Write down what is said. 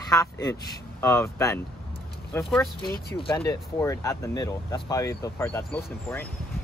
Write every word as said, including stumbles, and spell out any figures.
Half inch of bend. But of course, we need to bend it forward at the middle. That's probably the part that's most important.